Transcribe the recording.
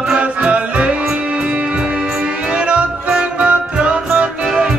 Es la ley, no tengo trono ni.